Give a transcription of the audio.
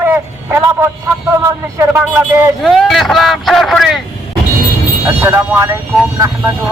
খেলাফত ছাত্র মজলিসের বাংলাদেশ। ইসলাম শেরপুরি। আসসালামু আলাইকুম, নাহমাদুহু।